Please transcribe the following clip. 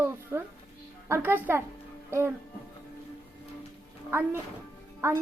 Olsun. Arkadaşlar anne.